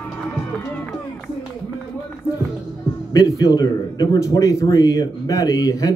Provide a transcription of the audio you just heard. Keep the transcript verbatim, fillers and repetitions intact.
Midfielder, number twenty-three, Maddie Henderson.